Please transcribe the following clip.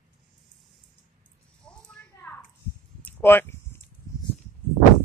Oh my gosh. What?